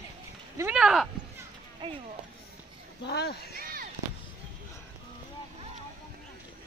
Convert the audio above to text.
Limina. Ayo. Ba.